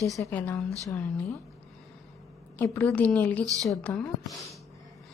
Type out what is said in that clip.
చేసాక ఎలా ఉందో చూడండి. ఇప్పుడు దీన్ని వెలిగించి చూద్దాం.